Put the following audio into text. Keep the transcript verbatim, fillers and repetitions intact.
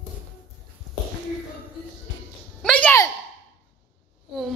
Miguel! Oh.